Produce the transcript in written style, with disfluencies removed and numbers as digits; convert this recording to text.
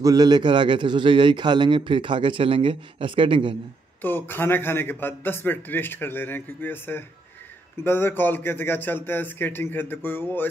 गुल्ले लेकर आ गए थे, सोचा यही खा लेंगे, फिर खा के चलेंगे स्केटिंग करने। तो खाना खाने के बाद 10 मिनट रेस्ट कर ले रहे हैं, क्योंकि ऐसे ब्रदर कॉल किए थे क्या चलते हैं स्केटिंग करते, कोई वो।